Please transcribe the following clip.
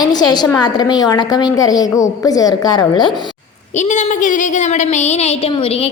അതിന് ശേഷം മാത്രമേ ഈ ഉണക്കമീൻ കറിയിലേക്ക് ഉപ്പ് ചേർക്കാറുള്ളൂ. ഇനി നമുക്കിതിലേക്ക് നമ്മുടെ മെയിൻ ഐറ്റം മുരിങ്ങ.